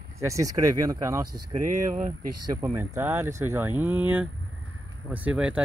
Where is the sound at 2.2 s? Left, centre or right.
Right.